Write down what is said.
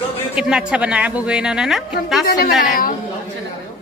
कितना अच्छा बनाया बुके इन्होंने ना, कितना सुंदर है।